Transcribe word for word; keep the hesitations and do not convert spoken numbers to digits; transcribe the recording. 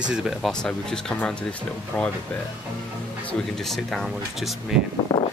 This is a bit of us though, we've just come round to this little private bit so we can just sit down with just me and